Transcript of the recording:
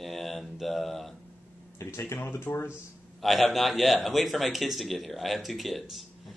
And have you taken one of the tours? I have not yet. I'm waiting for my kids to get here. I have two kids.